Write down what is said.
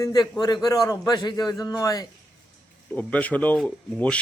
করে করে ওর অভ্যাস হয়েছে, ওই জন্য অভ্যাস হলেও।